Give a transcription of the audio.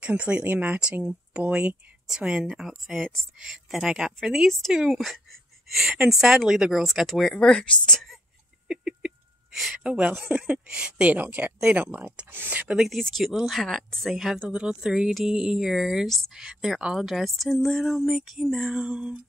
Completely matching boy twin outfits that I got for these two. And sadly, the girls got to wear it first. Oh well, they don't care. They don't mind. But like these cute little hats, they have the little 3D ears. They're all dressed in little Mickey Mouse.